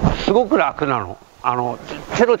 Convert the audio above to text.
すごく楽なの。チェロ。